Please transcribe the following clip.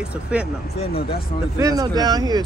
It's the fentanyl. Fentanyl, that's the only thing that's killing people. The fentanyl down here